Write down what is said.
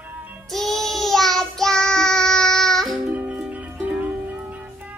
Ciaca.